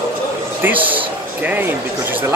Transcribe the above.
This game, because it's the